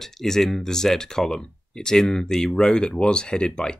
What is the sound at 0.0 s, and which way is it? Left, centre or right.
Speech, centre.